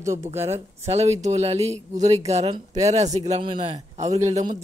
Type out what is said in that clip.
தோப்புக்காரர், சலவை தொழிலாளி, குதிரைக்காரன், பேராசை கிராமம் என அவர்களிடமும்.